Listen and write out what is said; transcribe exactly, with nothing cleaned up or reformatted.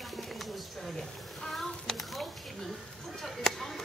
Happened to Australia. How Nicole Kidman hooked up with Tom.